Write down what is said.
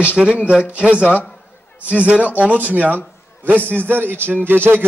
Kardeşlerim de keza sizleri unutmayan ve sizler için gece.